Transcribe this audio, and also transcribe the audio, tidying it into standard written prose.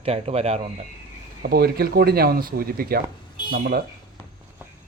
ആയിട്ട് വരാറുണ്ട്. അപ്പോൾ ഒരിക്കൽ കൂടി ഞാൻ ഒന്ന് സൂചിപ്പിക്കാം, നമ്മൾ.